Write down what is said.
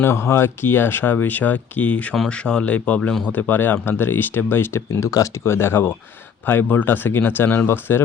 হয়, কি আসা বিষয়, কি সমস্যা হলে এই প্রবলেম হতে পারে, আপনাদের step by step কিন্তু কাজটি করে দেখাবো। 5 ভোল্ট আছে কিনা চ্যানেল বক্সের।